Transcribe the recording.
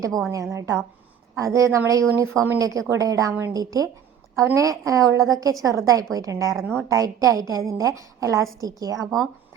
പോകുന്നതാണ് കേട്ടോ. അത് നമ്മുടെ യൂണിഫോമിന്റെയൊക്കെ കൂടെ ഇടാൻ വേണ്ടിയിട്ട്. അവന് ഉള്ളതൊക്കെ ചെറുതായി പോയിട്ടുണ്ടായിരുന്നു, ടൈറ്റായിട്ട് അതിന്റെ എലാസ്റ്റിക്. അപ്പോൾ.